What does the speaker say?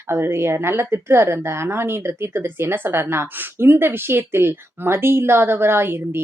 அவர் நல்லா திட்டுறாரு. அந்த அனானின்ற தீர்க்கதரிசி என்ன சொல்றாருன்னா, இந்த விஷயத்தில் மதி இல்லாதவராய் இருந்தீர்.